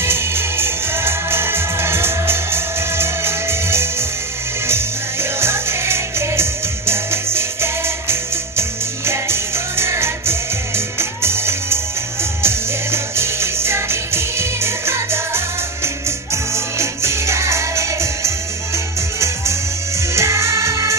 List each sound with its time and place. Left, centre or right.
0.0 s music: right
5.4 s music: right